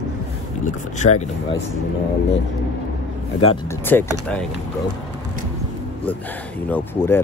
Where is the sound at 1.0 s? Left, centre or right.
Left.